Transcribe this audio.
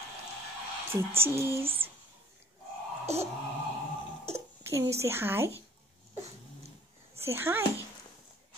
Say cheese. Can you say hi? Say hi.